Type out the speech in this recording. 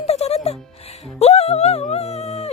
잘한다. 우와, 우와, 우와.